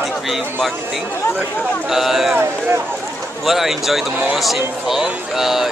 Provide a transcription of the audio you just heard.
Degree marketing. What I enjoy the most in HULC